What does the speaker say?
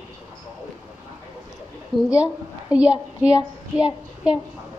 យ៉ាយ៉ាយ៉ាយ៉ាយ៉ា។